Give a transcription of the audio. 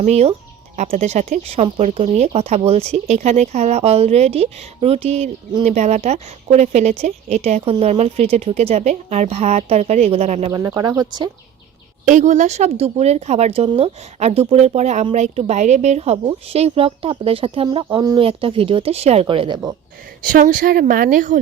আমিও আপনাদের সাথে সম্পর্ক নিয়ে কথা বলছি। এখানে খালা অলরেডি রুটির বেলাটা করে ফেলেছে, এটা এখন নর্মাল ফ্রিজে ঢুকে যাবে। আর ভাত তরকারি এগুলো রান্নাবান্না করা হচ্ছে। এগুলা সব দুপুরের খাবার জন্য। আর দুপুরের পরে আমরা একটু বাইরে বের হব, সেই ভ্লগটা আপনাদের সাথে আমরা অন্য একটা ভিডিওতে শেয়ার করে দেব। সংসার মানে হলো।